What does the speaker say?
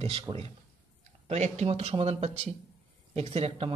করে। তাহলে একটি মাত্র সমাধান পাচ্ছি, এক্সের একটা।